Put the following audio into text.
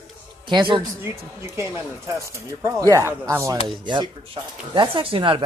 Canceled. You came in to test them. You're probably one of those I'm one of these, yep. secret shoppers. That's actually not a bad.